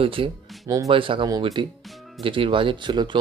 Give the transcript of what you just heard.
রয়েছে মুম্বাই শাখা মুভিটি, যেটির বাজেট ছিল।